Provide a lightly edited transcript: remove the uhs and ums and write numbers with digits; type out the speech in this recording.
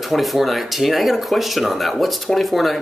2419. I got a question on that. What's 2419?